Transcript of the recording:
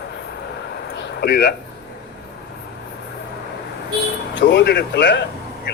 புரியுதா? ஜோதிடத்துல.